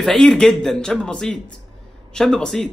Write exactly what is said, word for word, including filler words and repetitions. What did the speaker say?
فقير جدا، شاب بسيط، شاب بسيط.